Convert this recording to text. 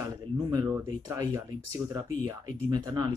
Del numero dei trial in psicoterapia e di meta-analisi.